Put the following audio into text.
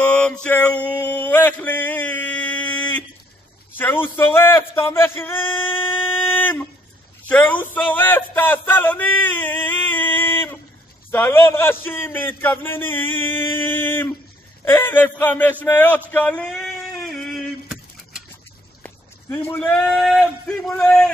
שהוא החליט שהוא שורף את המחירים, שהוא שורף את הסלונים, סלון ראשי מתכווננים, 1,500 שקלים. שימו לב, שימו לב.